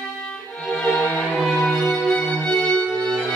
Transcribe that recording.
(no speech)